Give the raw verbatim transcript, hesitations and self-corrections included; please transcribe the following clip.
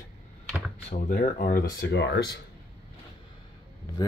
So there are the cigars.